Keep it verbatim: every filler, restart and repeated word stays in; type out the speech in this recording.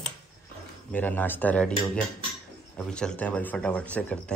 मेरा नाश्ता रेडी हो गया, अभी चलते हैं भाई फटाफट से करते हैं।